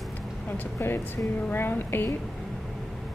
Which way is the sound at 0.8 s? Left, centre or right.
Left.